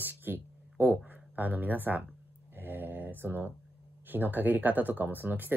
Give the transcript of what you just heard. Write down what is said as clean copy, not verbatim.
色を、皆さん、その、日の陰り方とかもその季節